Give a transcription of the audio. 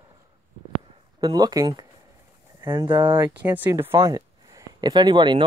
Been looking, and I can't seem to find it. If anybody knows.